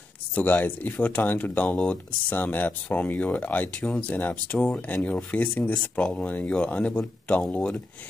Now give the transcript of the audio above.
So guys, if you're trying to download some apps from your iTunes and App Store and you're facing this problem and you're unable to download